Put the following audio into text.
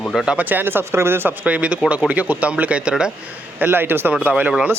ഉണ്ട് കേട്ടോ. അപ്പോൾ ചാനൽ സബ്സ്ക്രൈബ് ചെയ്ത് കൂടെ കുടിക്കുക. കുത്താമ്പുള്ളി കൈത്തറിയുടെ എല്ലാ ഐറ്റംസും നമ്മുടെ അടുത്ത് അവൈലബിൾ ആണ്.